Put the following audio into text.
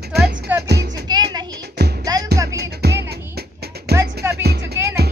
ध्वज कभी झुके नहीं, दल कभी रुके नहीं, ध्वज कभी झुके नहीं।